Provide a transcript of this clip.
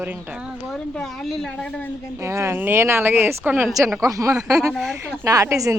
గోరింట వాళ్ళు అడగడం ఎందుకంటే నేను అలాగే వేసుకున్నాను చిన్న కొమ్మ నాటేసింది.